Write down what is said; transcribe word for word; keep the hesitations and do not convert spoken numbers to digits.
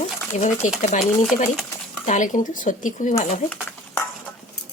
এভাবে কেকটা বানিয়ে নিতে পারি, তাহলে কিন্তু সত্যি খুবই ভালো হয়।